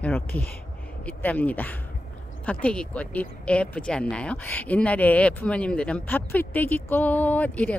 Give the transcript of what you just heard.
이렇게 있답니다. 박태기꽃 예쁘지 않나요? 옛날에 부모님들은 파풀떼기꽃 이래.